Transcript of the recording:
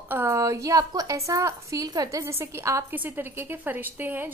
ये आपको ऐसा फील करते हैं जैसे कि आप किसी तरीके के फरिश्ते हैं।